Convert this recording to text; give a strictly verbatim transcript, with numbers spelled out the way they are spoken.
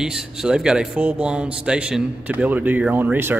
So they've got a full-blown station to be able to do your own research.